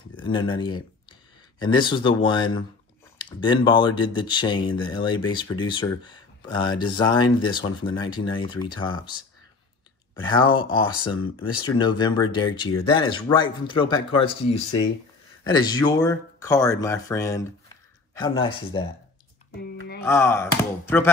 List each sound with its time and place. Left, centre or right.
0.1 s speech: centre
10.2 s speech: centre
20.0 s speech: centre